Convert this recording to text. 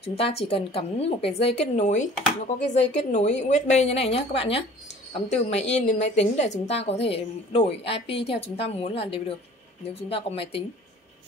Chúng ta chỉ cần cắm một cái dây kết nối, nó có cái dây kết nối USB như này nhá các bạn nhé. Cắm từ máy in đến máy tính để chúng ta có thể đổi IP theo chúng ta muốn là đều được, nếu chúng ta có máy tính.